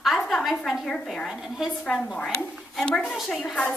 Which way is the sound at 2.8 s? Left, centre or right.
Centre.